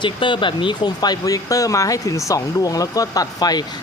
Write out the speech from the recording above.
เจคเตอร์แบบนี้โคมไฟโปรเจคเตอร์มาให้ถึง 2 ดวง แล้วก็ตัดไฟ